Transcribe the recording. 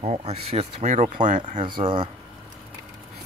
Oh, I see a tomato plant has